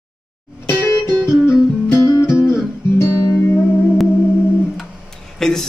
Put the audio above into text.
Hey, this